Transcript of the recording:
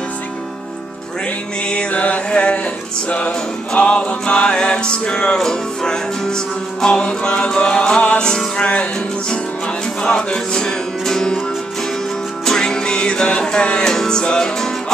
Bring me the heads of all of my ex-girlfriends, all of my lost friends, my father too. Bring me the heads of